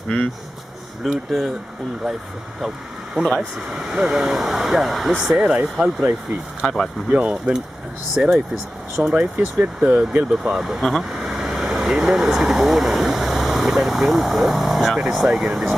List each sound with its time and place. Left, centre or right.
1.0 s speech: centre
3.3 s speech: centre
6.6 s speech: centre
7.2 s speech: centre
10.3 s speech: centre